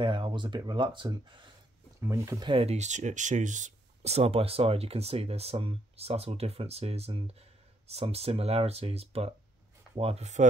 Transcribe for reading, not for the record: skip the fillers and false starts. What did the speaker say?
I was a bit reluctant. And when you compare these shoes side by side, you can see there's some subtle differences and some similarities, but what I prefer